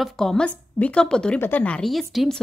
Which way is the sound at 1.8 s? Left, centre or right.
Centre.